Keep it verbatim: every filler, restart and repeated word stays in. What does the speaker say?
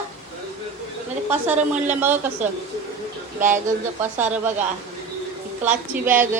म्हणजे पसारं म्हणलं बघा कसं बॅगचं पसारं बघा. ही क्लासची बॅग.